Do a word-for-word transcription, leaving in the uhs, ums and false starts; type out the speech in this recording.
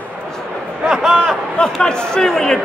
I see what you